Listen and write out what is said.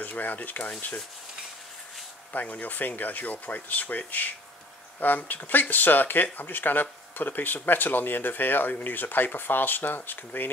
Round, it's going to bang on your finger as you operate the switch. To complete the circuit, I'm just going to put a piece of metal on the end of here. I even use a paper fastener, it's convenient.